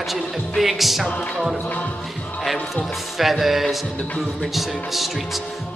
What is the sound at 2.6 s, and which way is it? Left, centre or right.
A man's voice, centre.